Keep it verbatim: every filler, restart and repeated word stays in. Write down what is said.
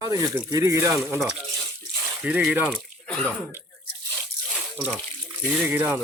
അത് കിട്ടും കിരി കിരാന്ന് കണ്ടോ, കിരി കിരാന്ന് കണ്ടോ, കണ്ടോ, കിരി കിരാന്ന്.